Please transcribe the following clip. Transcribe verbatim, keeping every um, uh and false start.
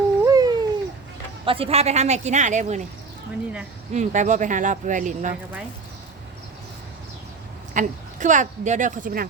ยว่าสิพาไปหาแม่กีน่าได้มื้อนี้ มื้อนี้นะ อืมไปบ่ไปหาเราไปไปลินเรา ไปกับไป อันคือว่าเดี๋ยวเดี๋ยวเขาสิไปนั่ง